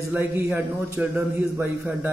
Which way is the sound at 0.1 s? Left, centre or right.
Centre.